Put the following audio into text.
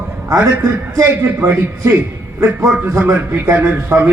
അത് കൃത്യമായിട്ട് പഠിച്ച് റിപ്പോർട്ട് സമർപ്പിക്കാൻ ഒരു സമയം.